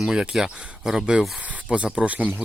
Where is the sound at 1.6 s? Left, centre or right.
Right.